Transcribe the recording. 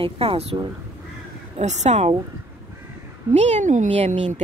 Cazul. Sau mie nu mi-e minte.